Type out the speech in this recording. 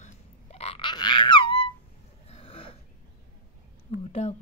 ဢူဝ်ႈ တႃႇ